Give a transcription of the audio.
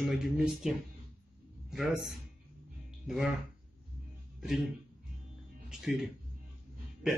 Ноги вместе. Раз, два, три, четыре, пять.